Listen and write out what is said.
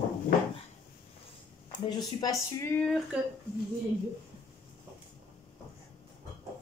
Mais je suis pas sûre que vous verrez mieux.